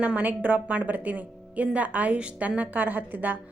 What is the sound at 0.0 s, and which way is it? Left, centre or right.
A woman's voice, right.